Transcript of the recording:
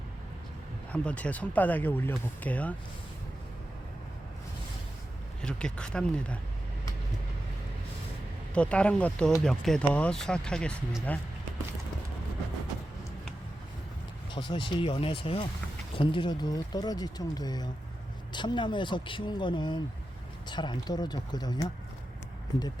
한번 제 손바닥에 올려 볼게요. 이렇게 크답니다. 또 다른 것도 몇 개 더 수확하겠습니다. 버섯이 연해서요, 건드려도 떨어질 정도예요. 참나무에서 키운 거는 잘 안 떨어졌거든요. 근데